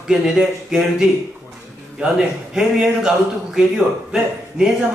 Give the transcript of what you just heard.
Gene de geldi. Yani her yer artık geliyor ve ne zaman